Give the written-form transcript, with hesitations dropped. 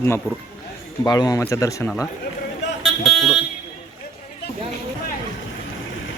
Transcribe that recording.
आदमापूर बाळूमामाच्या दर्शनाला. आता पुढं.